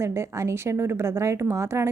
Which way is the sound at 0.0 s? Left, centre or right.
Right.